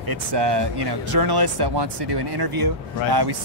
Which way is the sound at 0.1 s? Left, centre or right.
Right.